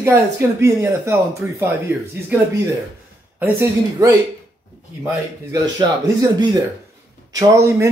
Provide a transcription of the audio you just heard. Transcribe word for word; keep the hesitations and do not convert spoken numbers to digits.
A guy that's going to be in the N F L in three, five years. He's going to be there. I didn't say he's going to be great. He might. He's got a shot, but he's going to be there. Charlie Min.